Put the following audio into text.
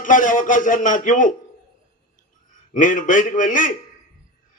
మాట్లాడే అవకాశాన్ని నాకు ఇవ్వు. నేను బయటికి వెళ్ళి.